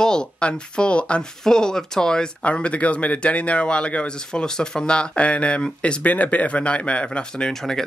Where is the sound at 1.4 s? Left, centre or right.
Centre.